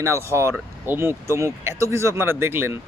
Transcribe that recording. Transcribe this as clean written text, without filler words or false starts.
ঘর, অমুক তমুক এত কিছু আপনারা দেখলেন।